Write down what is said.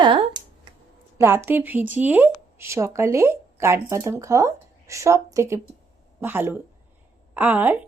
রাতে ভিজিয়ে সকালে কাঠবাদাম খাওয়া সব থেকে ভালো। আর।